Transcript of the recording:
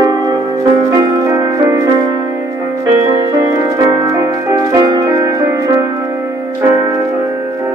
(no speech)